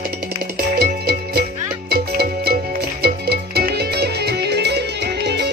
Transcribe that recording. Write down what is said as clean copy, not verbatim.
(no speech)